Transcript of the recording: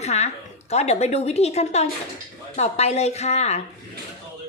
คะ ก็เดี๋ยวไปดูวิธีขั้นตอน ต่อไปเลยค่ะ